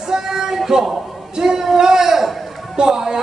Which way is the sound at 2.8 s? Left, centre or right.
Right.